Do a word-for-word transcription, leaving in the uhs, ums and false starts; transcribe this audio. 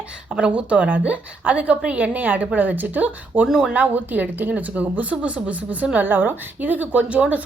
அப்புறம் ஊற்ற வராது. அதுக்கப்புறம் எண்ணெயை அடுப்பில் வச்சுட்டு ஒன்று ஒன்றா ஊற்றி எடுத்திங்கன்னு வச்சுக்கோங்க, புசு புசு புசு புசுன்னு நல்லா வரும். இதுக்கு கொஞ்சோண்டு.